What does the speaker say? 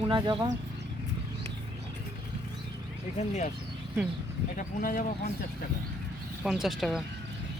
পুনা যাবা, এখান দিয়ে আসে। এটা পুনা যাবা 50 টাকা। 50 টাকা।